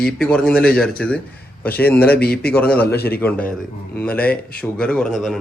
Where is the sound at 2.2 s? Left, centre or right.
Left.